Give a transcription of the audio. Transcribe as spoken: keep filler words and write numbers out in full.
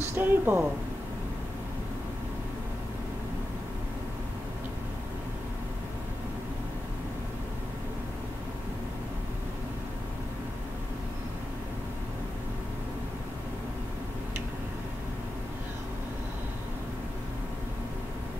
Stable.